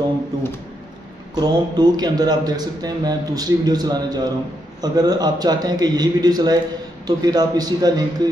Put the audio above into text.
Chrome 2 के अंदर आप देख सकते हैं मैं दूसरी वीडियो चलाने जा रहा हूँ। अगर आप चाहते हैं कि यही वीडियो चलाए तो फिर आप इसी का लिंक।